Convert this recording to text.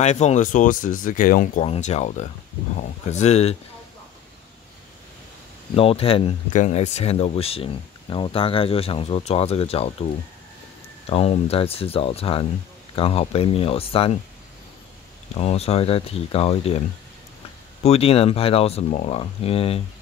iPhone 的缩时是可以用广角的，哦，可是 Note 10跟 X10 都不行。然后大概就想说抓这个角度，然后我们再吃早餐，刚好北面有山，然后稍微再提高一点，不一定能拍到什么啦，因为。